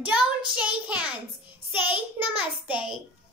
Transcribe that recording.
Don't shake hands. Say namaste.